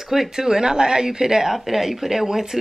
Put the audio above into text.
Quick too, and I like how you put that outfit out. You put that 1, 2,